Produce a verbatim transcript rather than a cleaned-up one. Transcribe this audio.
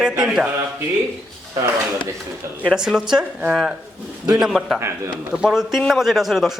তিনটা। ফ্রি সারা বাংলাদেশ ইনশাআল্লাহ। এটা ছিল হচ্ছে আহ, দুই নাম্বারটা। হ্যাঁ, দুই নম্বর। তো পরবর্তী তিন নাম্বার যেটা ছিল দর্শক।